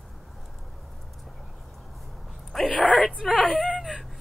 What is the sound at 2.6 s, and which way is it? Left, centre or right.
Speech, left.